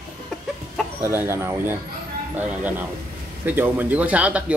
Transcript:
Đây là gà nồi nha. Đây là gà nồi. Cái chuồng mình chỉ có 6 tắc vô.